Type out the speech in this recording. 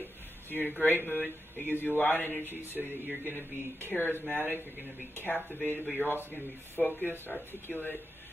So you're in a great mood. It gives you a lot of energy so that you're going to be charismatic, you're going to be captivated, but you're also going to be focused, articulate.